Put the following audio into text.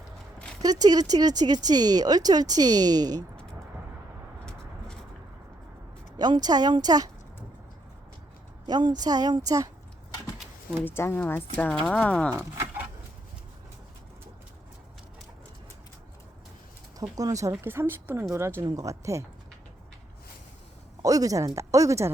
그렇지, 그렇지, 그렇지, 그렇지. 옳지, 옳지. 영차, 영차. 영차, 영차. 우리 짱아 왔어. 덕구는 저렇게 30분은 놀아주는 것 같아. 어이구 잘한다. 어이구 잘한다.